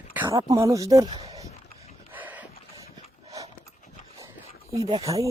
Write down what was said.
খারাপ মানুষদের দেখাই।